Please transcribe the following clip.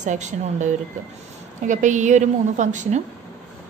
ട്രാൻസാക്ഷനും ഉണ്ട് ഇവർക്ക്. ഓക്കെ, അപ്പോൾ ഈ ഒരു മൂന്ന് ഫംഗ്ഷനും.